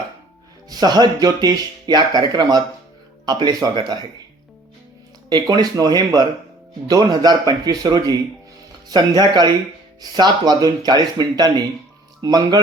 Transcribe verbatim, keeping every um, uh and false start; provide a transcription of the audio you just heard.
सहज ज्योतिष या कार्यक्रमात आपले स्वागत आहे. एकोणीस नोव्हेंबर दोन हजार पंचवीस रोजी संध्याकाळी सात वाजून चाळीस मिनिटांनी मंगळ.